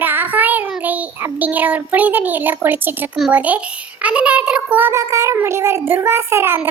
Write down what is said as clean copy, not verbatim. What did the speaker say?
ஆகாய கங்கை அப்படிங்கிற ஒரு புனித நீர்ல குளிச்சிட்டு இருக்கும்போது அந்த நேரத்துல கோபக்கார முனிவர் துர்வாசர் அந்த